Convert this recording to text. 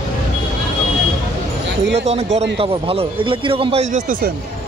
এগুলো তো অনেক গরম কাপড়, ভালো। এগুলো কীরকম প্রাইস বেচতেছেন?